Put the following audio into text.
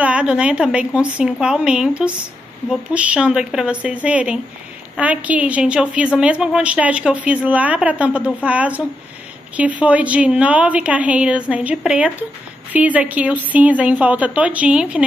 Lado, né, também com 5 aumentos. Vou puxando aqui pra vocês verem. Aqui, gente, eu fiz a mesma quantidade que eu fiz lá pra tampa do vaso, que foi de 9 carreiras, né, de preto. Fiz aqui o cinza em volta todinho, que nem